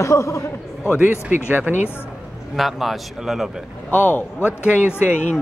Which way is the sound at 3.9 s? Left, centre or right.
Left.